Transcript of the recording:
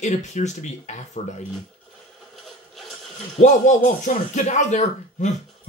It appears to be Aphrodite. Whoa, whoa, whoa, Charmander, get out of there!